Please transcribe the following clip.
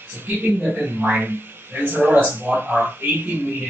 So keeping that in mind, El Salvador has bought around 80 million.